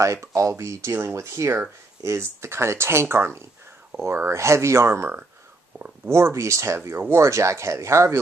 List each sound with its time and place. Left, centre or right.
0.0 s speech: right